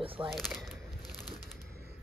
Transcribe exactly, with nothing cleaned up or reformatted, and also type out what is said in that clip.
With like